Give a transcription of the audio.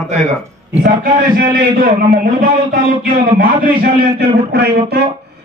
ಮಾಡ್ತಾ ಇದ್ದಾರೆ. ಸರ್ಕಾರಿ ಶಾಲೆ ಇದು ನಮ್ಮ ಮುಳಬಾಗಿಲು ತಾಲೂಕಿಗೆ ಒಂದು ಮಾದರಿ ಶಾಲೆ ಅಂತ ಹೇಳ್ಬಿಟ್ಟು ಕೂಡ ಇವತ್ತು.